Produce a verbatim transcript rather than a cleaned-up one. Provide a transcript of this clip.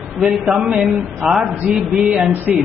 Will come in R, G, B and C.